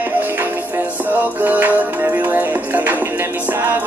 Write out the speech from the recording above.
She make me feel so good in every way. Stop looking at me sideways.